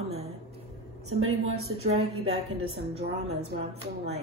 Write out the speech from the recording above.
Somebody wants to drag you back into some drama is what I'm feeling like.